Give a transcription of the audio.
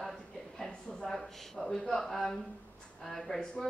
Have to get your pencils out. But we've got grey squirrel.